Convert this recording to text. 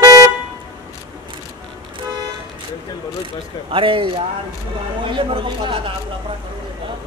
चल चल मनोज, बस कर. अरे यार, पहले मेरे को पता था आप लफड़ा करोगे.